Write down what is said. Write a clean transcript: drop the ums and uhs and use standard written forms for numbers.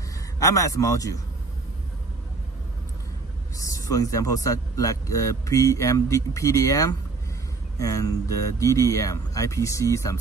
MS module. For example, such like PDM and DDM, IPC, some.